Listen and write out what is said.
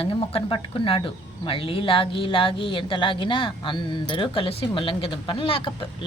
మొక్కను పట్టుకున్నాడు. మళ్ళీ లాగి లాగి ఎంత లాగినా అందరూ కలిసి ముల్లంగి దుంపను.